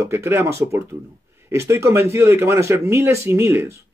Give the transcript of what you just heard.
Lo que crea más oportuno. Estoy convencido de que van a ser miles y miles.